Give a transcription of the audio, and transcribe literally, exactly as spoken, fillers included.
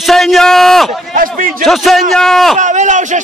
Sostegno! Sostegno! Veloce!